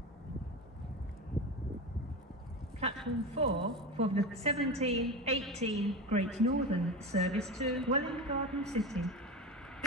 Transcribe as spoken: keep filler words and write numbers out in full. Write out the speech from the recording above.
Platform four for the seventeen eighteen Great Northern service to Welwyn Garden City.